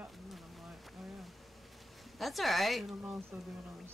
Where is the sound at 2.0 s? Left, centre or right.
Centre.